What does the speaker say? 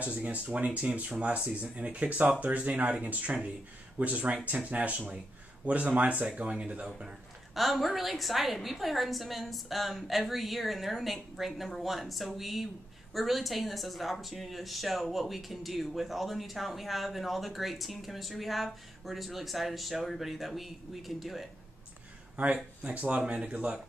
Against winning teams from last season, and it kicks off Thursday night against Trinity, which is ranked 10th nationally. What is the mindset going into the opener? We're really excited. We play Hardin-Simmons every year, and they're ranked number 1. So we're really taking this as an opportunity to show what we can do with all the new talent we have and all the great team chemistry we have. We're just really excited to show everybody that we can do it. All right. Thanks a lot, Amanda. Good luck.